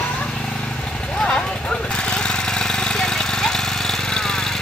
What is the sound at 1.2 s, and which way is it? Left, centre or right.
Vehicle, centre.